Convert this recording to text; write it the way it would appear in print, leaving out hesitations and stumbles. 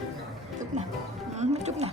จุ๊บนะ มาจุ๊บนะ